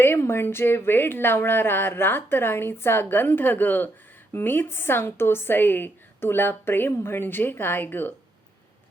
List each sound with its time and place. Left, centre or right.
0.0 s a woman's voice: left